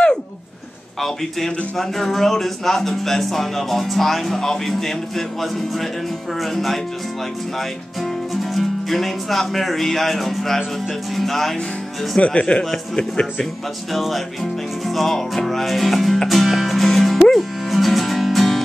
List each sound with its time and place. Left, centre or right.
1.8 s speech: centre
4.4 s music: centre
6.4 s speech: centre
12.2 s speech: left
13.9 s speech: centre
16.3 s music: centre